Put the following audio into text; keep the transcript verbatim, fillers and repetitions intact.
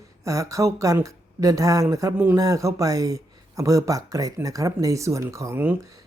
เอ่อเข้าการเดินทางนะครับมุ่งหน้าเข้าไป อำเภอปากเกร็ดนะครับ ในส่วนของ